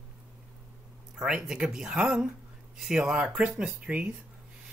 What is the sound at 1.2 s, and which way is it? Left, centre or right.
Speech, centre.